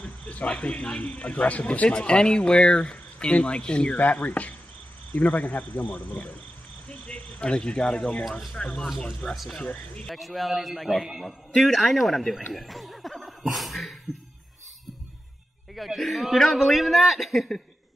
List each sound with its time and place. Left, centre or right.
0.0 s speech: centre
9.3 s a man's voice: centre
9.6 s speech: centre
10.0 s a man's voice: centre
15.7 s a man's voice: centre